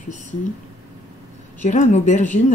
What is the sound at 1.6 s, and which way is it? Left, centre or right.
Speech, left.